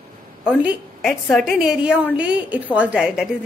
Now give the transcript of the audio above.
Only at certain area only it falls direct, that is